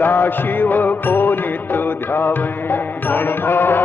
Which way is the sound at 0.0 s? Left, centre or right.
Left.